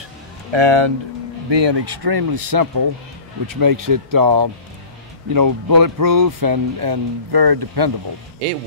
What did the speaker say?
And being extremely simple, which makes it, you know, bulletproof and very dependable. It